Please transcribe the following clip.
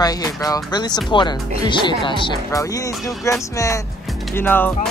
Right here, bro. Really supporting. Appreciate that shit, bro. He needs new grips, man. You know.